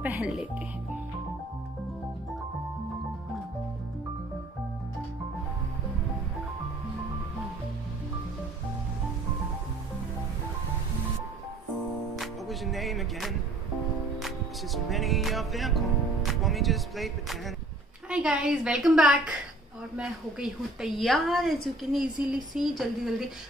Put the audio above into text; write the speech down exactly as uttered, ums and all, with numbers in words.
पहन लेते हैं। What was your name again? I see so many of them come. Want me just play pretend. Hi guys, welcome back. और मैं हो गई हूँ तैयार, as you can easily see. जल्दी जल्दी।